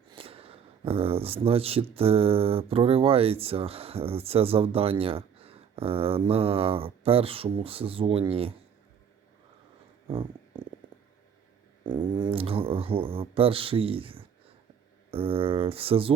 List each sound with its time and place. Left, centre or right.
0.1 s speech: right
11.8 s speech: centre